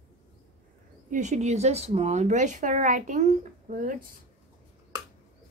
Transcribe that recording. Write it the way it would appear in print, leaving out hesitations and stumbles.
You should use a small brush for writing words.